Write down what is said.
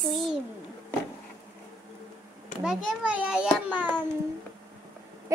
Cream. Bakit mayayaman?